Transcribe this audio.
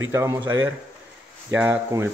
Ahorita vamos a ver ya con el